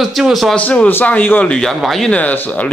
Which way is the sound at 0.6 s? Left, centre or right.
Left.